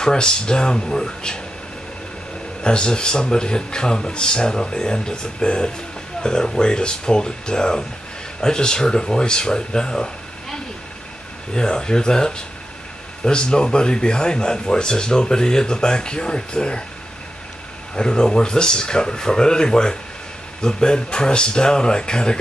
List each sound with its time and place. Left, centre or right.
0.0 s speech: centre
2.6 s speech: left
17.9 s speech: left